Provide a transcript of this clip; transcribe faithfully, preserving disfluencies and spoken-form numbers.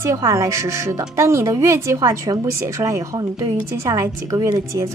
计划来实施的。当你的月计划全部写出来以后，你对于接下来几个月的节奏。